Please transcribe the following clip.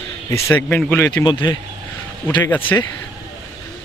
এই সেগমেন্টগুলো ইতিমধ্যে উঠে গেছে।